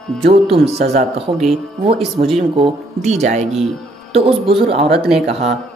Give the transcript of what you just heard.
जो तुम सज़ा कहोगे वो इस मुजरिम को दी जाएगी। तो उस बुज़ुर्ग औरत ने कहा।